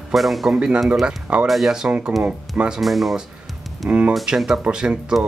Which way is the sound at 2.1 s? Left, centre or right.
Centre.